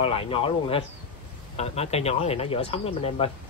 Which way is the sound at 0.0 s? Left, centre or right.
Centre.